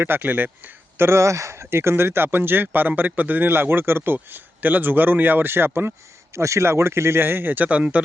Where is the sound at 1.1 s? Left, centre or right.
Right.